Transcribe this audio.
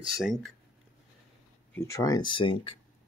Sync. If you try and sync